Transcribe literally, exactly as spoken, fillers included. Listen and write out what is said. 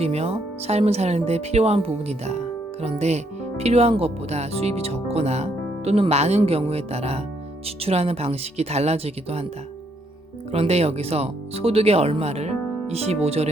이며 삶을 사는데 필요한 부분이다. 그런데 필요한 것보다 수입이 적거나 또는 많은 경우에 따라 지출하는 방식이 달라지기도 한다. 그런데 여기서 소득의 얼마를 이십오 절에